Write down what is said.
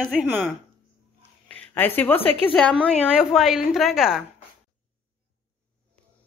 Irmãs. Aí se você quiser amanhã eu vou aí lhe entregar.